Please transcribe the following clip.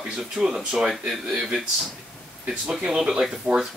Of two of them. So if it's looking a little bit like the fourth.